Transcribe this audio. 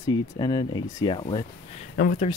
Seats and an AC outlet. And with our